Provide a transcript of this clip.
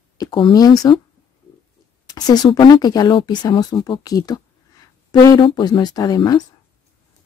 Comienzo. Se supone que ya lo pisamos un poquito, pero pues no está de más.